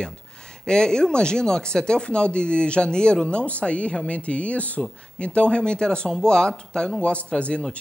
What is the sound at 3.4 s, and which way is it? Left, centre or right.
Speech, left.